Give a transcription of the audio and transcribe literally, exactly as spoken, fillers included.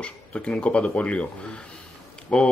το κοινωνικό παντοπωλείο. Ο